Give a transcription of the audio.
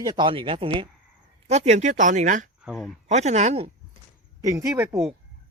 ที่จะตอนอีกนะตรงนี้ ก็เตรียมที่จะตอนอีกนะ ครับผม เพราะฉะนั้นกิ่งที่ไปปลูก